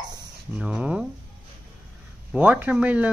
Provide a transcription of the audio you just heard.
No. Watermelon.